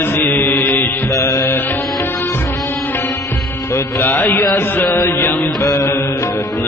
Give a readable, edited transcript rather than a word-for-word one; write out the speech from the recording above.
نشته، خدایا زه یم.